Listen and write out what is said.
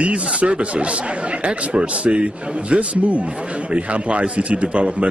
These services, experts say this move may hamper ICT development.